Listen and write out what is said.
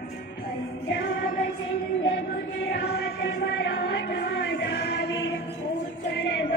Punjab Sindh Gujarat Maratha Dravid Utkal.